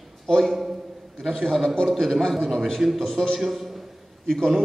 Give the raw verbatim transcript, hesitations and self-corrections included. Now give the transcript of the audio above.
Hoy, gracias al aporte de más de novecientos socios y con un